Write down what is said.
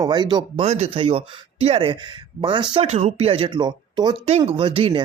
વાયદો બંધ થયો ત્યારે 62 રૂપિયા જેટલો તોતિંગ વધીને.